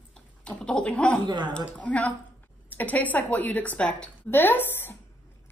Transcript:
I'll put the whole thing on. You can have it. Yeah. It tastes like what you'd expect. This